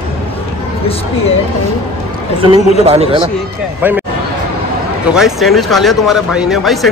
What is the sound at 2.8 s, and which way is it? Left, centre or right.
Speech, centre.